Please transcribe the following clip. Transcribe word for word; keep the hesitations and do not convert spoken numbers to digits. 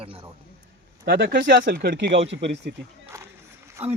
करणार आहोत. दादा, कशी असेल खडकी गावची परिस्थिती? आम्ही.